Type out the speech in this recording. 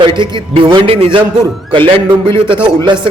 बैठकीत भिवंडी, निजामपूर, कल्याण डोंबिवली तथा उल्हासनगर.